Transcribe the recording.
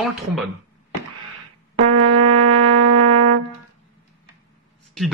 Dans le trombone. Ce qui